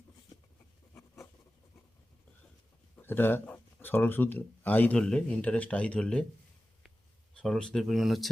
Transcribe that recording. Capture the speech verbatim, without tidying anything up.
সেটা সরল সুদ আই ধরলে, ইন্টারেস্ট I ধরলে সরল সুদের পরিমাণ হচ্ছে।